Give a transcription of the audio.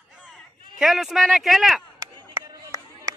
खेल उस्मान खेल.